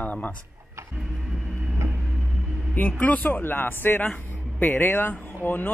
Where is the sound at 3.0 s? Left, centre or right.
Left.